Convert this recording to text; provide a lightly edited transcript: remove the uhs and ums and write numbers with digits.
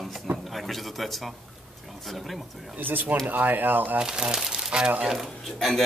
A jakože toto je co? Ty, to je dobrý materiál. Is this one I L F F I L F? And then.